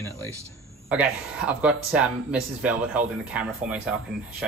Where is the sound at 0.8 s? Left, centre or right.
Centre.